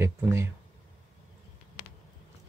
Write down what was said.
예쁘네요.